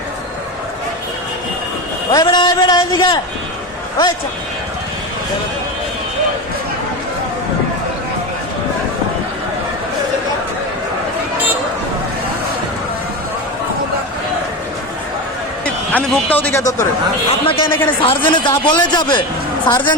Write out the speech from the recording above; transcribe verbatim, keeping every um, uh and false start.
ওই বেড়া, ওই বেড়া, এদিকে ওই। আমি ভোক্তা অধিকার দপ্তরে। আপনাকে এখানে সার্জেনে যা বলে যাবে সার্জেন।